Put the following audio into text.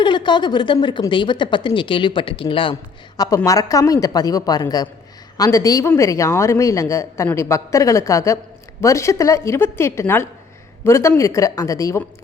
பக்தர்களுக்காக விரதம் இருக்கும் தெய்வத்தை பற்றி நீங்கள் கேள்விப்பட்டிருக்கீங்களா? அப்போ மறக்காமல் இந்த பதிவை பாருங்கள். அந்த தெய்வம் வேறு யாருமே இல்லைங்க. தன்னுடைய பக்தர்களுக்காக வருஷத்தில் 28 நாள் விரதம் இருக்கிற அந்த தெய்வம்.